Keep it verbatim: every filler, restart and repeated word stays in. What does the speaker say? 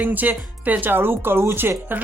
છે તે ચાલુ કરવું છે.